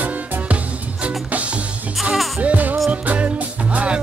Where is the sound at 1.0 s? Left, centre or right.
Right.